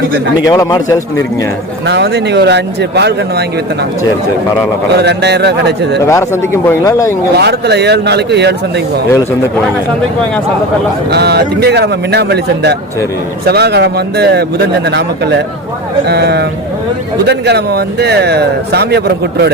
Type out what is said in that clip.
இன்னைக்கு எவ்வளோ மாடு சேல்ஸ் பண்ணிருக்கீங்க? நான் வந்து இன்னைக்கு ஒரு 5 பால் கன்று வாங்கி வித்தேன். சரி சரி, பரவாயில்ல பரவாயில்ல. ஒரு 2000 ரூபா கிடைச்சது. இல்ல, வேற சந்தைக்கும் போவீங்களா இல்லை இங்கே? வாரத்துல 7 நாளைக்கு 7 சந்தைக்கு போவோம். 7 சந்தை போவீங்க. திங்கக்கிழமை மின்னாம்பள்ளி சந்தை. சரி. செவ்வாய்க்கிழமை வந்து புதன் சந்தை நாமக்கல். புதன்கிழமை வந்து சாமியாபுரம் குட்ரோடு.